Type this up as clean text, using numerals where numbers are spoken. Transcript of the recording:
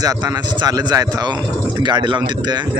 जाताना असं चालत जायचं आहो गाडी लावून तिथं.